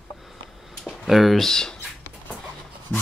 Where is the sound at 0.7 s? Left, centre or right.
Centre.